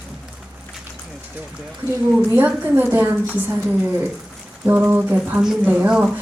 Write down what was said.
그리고 위약금에 대한 기사를 여러 개 봤는데요.